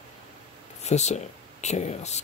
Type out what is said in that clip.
Professor Chaos.